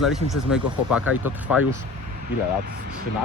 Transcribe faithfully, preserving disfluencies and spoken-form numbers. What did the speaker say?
Poznaliśmy przez mojego chłopaka i to trwa już ile lat?